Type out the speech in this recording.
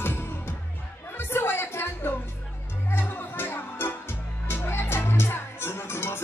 Let me see what you can do. Let me fire. Where you take your time.